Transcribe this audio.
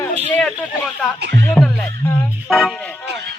நீயே எடுத்து வச்சு வந்தா கூந்தல்ல.